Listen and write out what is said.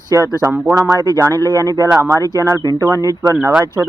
તો સંપૂર્ણ માહિતી જાણી લઈએ એની પહેલાં અમારી ચેનલ પિન્ટુ વન ન્યૂઝ પર નવા જ છો.